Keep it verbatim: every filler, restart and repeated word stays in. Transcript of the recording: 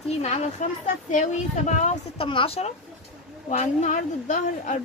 على خمسة تساوي سبعة وستة من عشرة، وعندنا عرض الظهر.